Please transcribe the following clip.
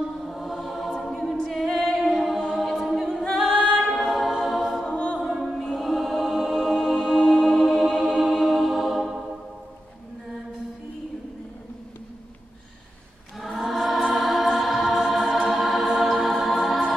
It's a new day, it's a new life for me. And I'm feeling.